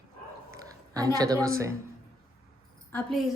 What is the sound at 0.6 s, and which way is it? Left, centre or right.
A woman's voice, centre.